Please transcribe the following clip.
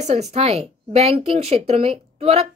संस्थाएं बैंकिंग क्षेत्र में त्वरक।